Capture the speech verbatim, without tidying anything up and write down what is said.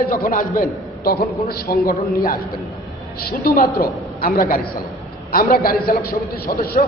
যখন আসবেন তখন কোনো সংগঠন নিয়ে আসবেন না, শুধুমাত্র আমরা গাড়ি চালক, আমরা গাড়ি চালক সমিতির সদস্য।